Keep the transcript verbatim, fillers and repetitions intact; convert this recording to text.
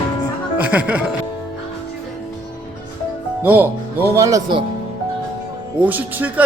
너 너무 말랐어. 오십칠까지.